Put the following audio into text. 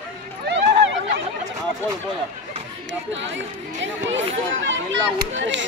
போதும் போதும். எல்லா.